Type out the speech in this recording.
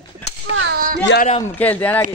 यार हम खेलते हैं ना।